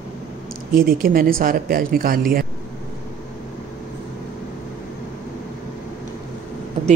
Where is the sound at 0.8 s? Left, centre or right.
Right.